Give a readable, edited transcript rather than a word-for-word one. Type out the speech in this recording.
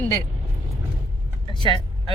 ഉണ്ട്. പക്ഷെ.